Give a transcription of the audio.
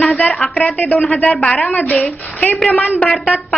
2011 ते 2012 मध्ये हे प्रमाण भारतात.